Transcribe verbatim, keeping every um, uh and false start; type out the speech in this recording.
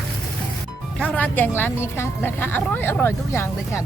ข้าวราดแกงร้านนี้ค่ะนะคะ อร่อยอร่อยทุกอย่างเลยค่ะ